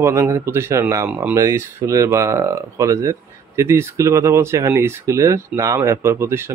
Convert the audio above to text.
প্রদানকারী প্রতিষ্ঠানের নাম, আমরা স্কুলের বা কলেজের, যেহেতু স্কুলের কথা বলছি এখানে স্কুলের নাম, এরপর প্রতিষ্ঠান।